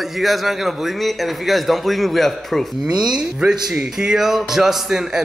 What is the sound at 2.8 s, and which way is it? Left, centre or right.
Speech, centre.